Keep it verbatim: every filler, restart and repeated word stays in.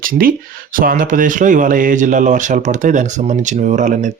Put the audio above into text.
వచ్చింది. సో ఆంధ్రప్రదేశ్లో ఇవాళ ఏ ఏ జిల్లాల్లో వర్షాలు పడతాయి, దానికి సంబంధించిన వివరాలు అనేది.